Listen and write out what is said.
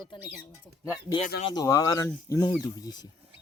લે, બે જણા ધોવા વાળા એમાં હું ધોઈ છે.